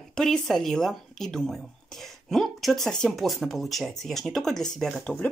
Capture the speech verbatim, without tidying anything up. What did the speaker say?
Присолила и думаю, ну, что-то совсем постно получается. Я ж не только для себя готовлю.